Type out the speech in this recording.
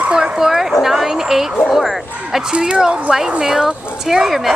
44984, a 2-year-old white male terrier mix.